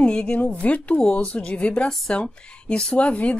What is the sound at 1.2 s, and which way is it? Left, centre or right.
Speech, centre.